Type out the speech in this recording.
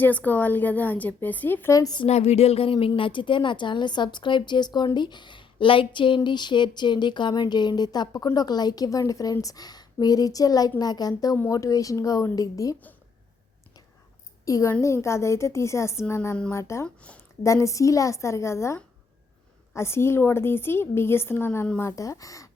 చేసుకోవాలి కదా అని చెప్పేసి. ఫ్రెండ్స్, నా వీడియోలు కానీ మీకు నచ్చితే నా ఛానల్ సబ్స్క్రైబ్ చేసుకోండి, లైక్ చేయండి, షేర్ చేయండి, కామెంట్ చేయండి. తప్పకుండా ఒక లైక్ ఇవ్వండి ఫ్రెండ్స్. మీరు ఇచ్చే లైక్ నాకు ఎంతో మోటివేషన్గా ఉండిద్ది. ఇగోండి, ఇంకా అదైతే తీసేస్తున్నాను అనమాట. దాన్ని సీల్ వేస్తారు కదా, ఆ సీల్ ఊడదీసి బిగిస్తున్నాను అనమాట.